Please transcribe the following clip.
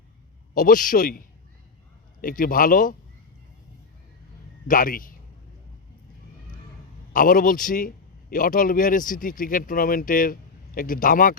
অবশ্যই একটি ভালো গাড়ি। আবারও বলছি, এই অটল বিহারী স্মৃতি ক্রিকেট টুর্নামেন্টের একটি ধামাকা।